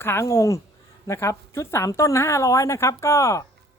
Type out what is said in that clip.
ค้างงนะครับ ชุด 3 ต้น 500นะครับก็